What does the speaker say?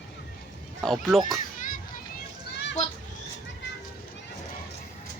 Uplok. Pot.